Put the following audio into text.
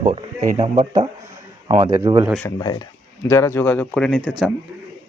4 এই নাম্বারটা আমাদের রুবেল হোসেন ভাইয়ের। যারা যোগাযোগ করে নিতে চান।